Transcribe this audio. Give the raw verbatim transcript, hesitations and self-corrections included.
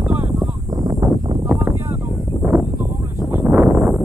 Esto, no. Está bateando, haciendo doble swing.